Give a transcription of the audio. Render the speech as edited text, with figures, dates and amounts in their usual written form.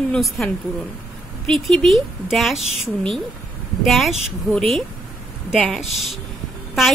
শূন্যস্থান পূরণ। পৃথিবী ড্যাশ শুনি ড্যাশ ঘোরে ড্যাশ, তাই।